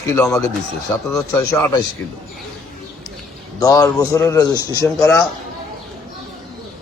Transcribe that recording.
Kilo আমাকে দিচ্ছে, 7628 kilo, 10 বছরের রেজিস্ট্রেশন করা।